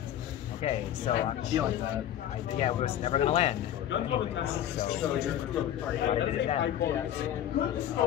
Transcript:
Okay, so I feel like that. Yeah, it was never gonna land anyways, so I did it then.